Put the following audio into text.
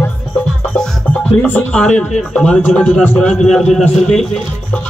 Prince Aryan, म्हारे चरणों च अरदास करा, 50 रुपए, 10 रुपए।